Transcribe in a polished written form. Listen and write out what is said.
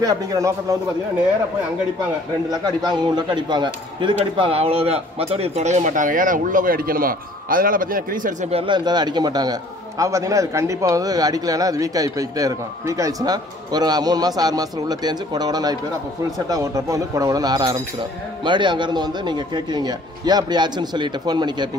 அப்படிங்கிற நோக்கத்தில் வந்து பார்த்தீங்கன்னா நேராக போய் அங்கே அடிப்பாங்க, 2 லக்கம் அடிப்பாங்க, 3 லக்கம் அடிப்பாங்க, இதுக்கு அடிப்பாங்க, அவ்வளோதான். மற்றபடி இது தொடவே மாட்டாங்க. ஏன்னா உள்ளே போய் அடிக்கணுமா. அதனால பார்த்தீங்கன்னா கிரீஸ் அடிச்ச பேரில் இந்த இதை அடிக்க மாட்டாங்க. அப்போ பார்த்தீங்கன்னா அது கண்டிப்பாக வந்து அடிக்கலைன்னா அது வீக் ஆகி போய்கிட்டே இருக்கும். வீக் ஆயிடுச்சுன்னா ஒரு 3 மாதம் 6 மாதத்துல உள்ள தேஞ்சு கொட கொடன்னு ஆகி போயிடும். அப்போ ஃபுல் செட்டாக ஓட்டுறப்போ வந்து கொட கொடன்னு ஆற ஆரம்பிச்சிடும். மறுபடியும் அங்கேருந்து வந்து நீங்கள் கேட்குவீங்க ஏன் அப்படி ஆச்சுன்னு சொல்லிட்டு ஃபோன் பண்ணி கேட்பீங்க.